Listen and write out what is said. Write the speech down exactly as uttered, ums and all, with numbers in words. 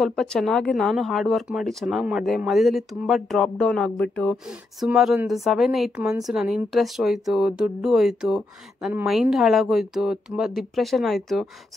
ಸ್ವಲ್ಪ ಚೆನ್ನಾಗಿ ನಾನು ಹಾರ್ಡ್ ವರ್ಕ್ ಮಾಡಿ ಚೆನ್ನಾಗಿ ಮಾಡಿದೆ. ಮಧ್ಯದಲ್ಲಿ ತುಂಬ ಡ್ರಾಪ್ ಡೌನ್ ಆಗಿಬಿಟ್ಟು ಸುಮಾರೊಂದು seven eight months ನನ್ನ ಇಂಟ್ರೆಸ್ಟ್ ಹೋಯಿತು, ದುಡ್ಡು ಹೋಯಿತು, ನನ್ನ ಮೈಂಡ್ ಹಾಳಾಗೋಯಿತು, ತುಂಬ ಡಿಪ್ರೆಷನ್ ಆಯಿತು.